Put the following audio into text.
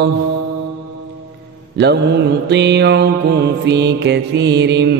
لو يطيعكم في كثير.